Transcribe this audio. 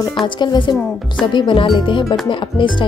और आजकल वैसे सभी बना लेते हैं, बट मैं अपने स्टाइल।